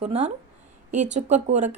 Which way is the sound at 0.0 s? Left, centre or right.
Right.